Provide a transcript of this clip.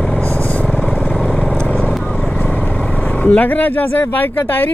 लग रहा है जैसे बाइक का टायर ही।